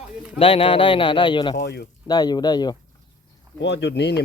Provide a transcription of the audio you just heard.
ได้นะ ได้นะ ได้อยู่นะ พออยู่ ได้อยู่ ได้อยู่ เพราะว่าจุดนี้นี่